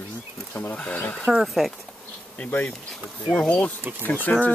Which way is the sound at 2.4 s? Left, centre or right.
Left.